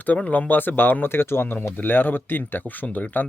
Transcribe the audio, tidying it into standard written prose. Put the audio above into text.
পারবেন লম্বা আছে 52 থেকে 54-র মধ্যে, লেয়ার হবে তিনটা, খুব সুন্দর। টান।